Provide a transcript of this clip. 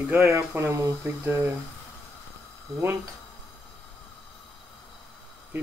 Tigaia, punem un pic de unt.